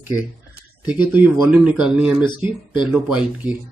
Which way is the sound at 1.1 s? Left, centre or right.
Centre.